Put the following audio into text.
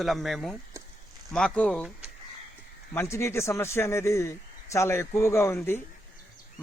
మేము మాకు మంచినీటి సమస్య అనేది చాలా ఎక్కువగా ఉంది.